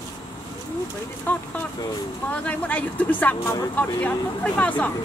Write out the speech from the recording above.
អូបីនេះថតថតមើលថ្ងៃមុនឯងយកទូរស័ព្ទមកថតជាអត់ឃើញមកសោះ។